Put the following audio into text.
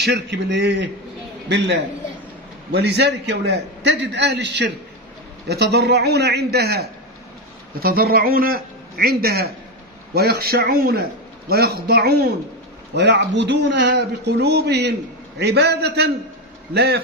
الشرك بالإيه؟ بالله. ولذلك يا أولاد تجد أهل الشرك يتضرعون عندها، يتضرعون عندها ويخشعون ويخضعون ويعبدونها بقلوبهم عبادة لا.